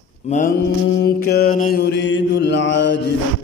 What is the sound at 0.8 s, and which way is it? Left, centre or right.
Mantra, left.